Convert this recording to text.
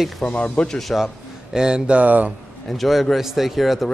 From our butcher shop, and enjoy a great steak here at the